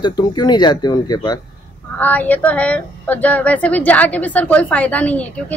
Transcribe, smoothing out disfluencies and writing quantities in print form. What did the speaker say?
तो तुम क्यों नहीं जाते उनके पास? हाँ, ये तो है। और वैसे भी जाके भी सर कोई फायदा नहीं है, क्योंकि।